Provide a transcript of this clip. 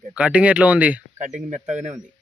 Cutting ఎట్లా ఉంది? Cutting మెత్తగానే ఉంది.